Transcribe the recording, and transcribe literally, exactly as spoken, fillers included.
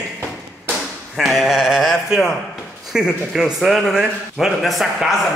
É, fião. Tá cansando, né? Mano, nessa casa,